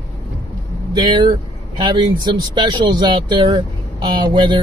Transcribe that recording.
They're having some specials out there, whether